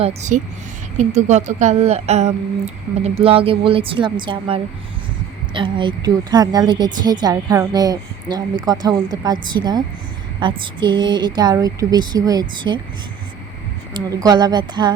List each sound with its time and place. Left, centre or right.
0.0 s a woman's voice: right
13.9 s a woman's voice: centre